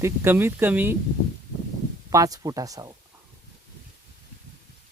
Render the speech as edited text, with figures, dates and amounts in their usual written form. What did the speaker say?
ते कमीत कमी 5 फूट असावं.